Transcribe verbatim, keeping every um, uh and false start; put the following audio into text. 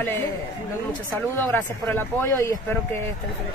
Les doy muchos saludos, gracias por el apoyo y espero que estén felices.